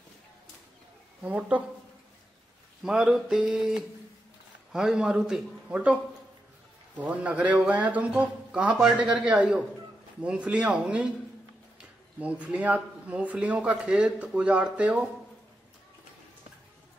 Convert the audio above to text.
मोटो मारुति, हाँ मारुति मोटो, बहुत नखरे हो गए हैं तुमको। कहाँ पार्टी करके आई हो? मूंगफलियाँ होंगी, मूंगफलियों का खेत उजाड़ते हो।